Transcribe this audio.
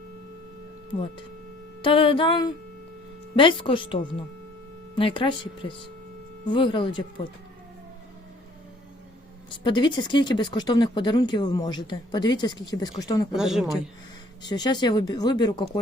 Вот. Та-да-дан! Безкоштовно. Найкращий приз. Виграли джекпот. Подивіться, скільки безкоштовних подарунків ви можете. Подивіться, скільки безкоштовних подарунків. Нажимай. Все, сейчас я выберу какой.